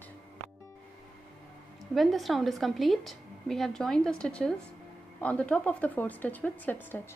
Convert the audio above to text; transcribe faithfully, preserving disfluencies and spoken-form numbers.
When this round is complete, we have joined the stitches on the top of the fourth stitch with slip stitch.